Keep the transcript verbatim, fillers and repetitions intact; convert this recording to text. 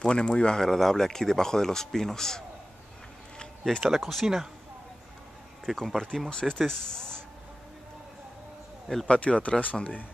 Pone muy agradable aquí debajo de los pinos. Y ahí está la cocina que compartimos. Este es el patio de atrás donde